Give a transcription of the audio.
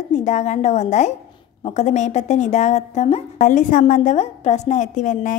නිදා ගන්න හොඳයි. මොකද මේ පැත්තේ නිදාගත්තම සල්ලි සම්බන්ධව ප්‍රශ්න ඇති වෙන්නේ නැහැ.